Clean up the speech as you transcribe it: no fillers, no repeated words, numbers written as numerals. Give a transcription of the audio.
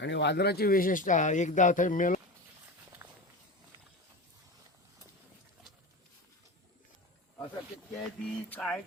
आणि वानराची विशेषतः एकदा थंय मेलो असं कितके ती काय.